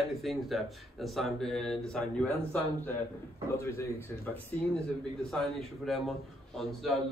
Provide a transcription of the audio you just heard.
Many things that enzyme design new enzymes. A lot of it is vaccine is a big design issue for them. On so there are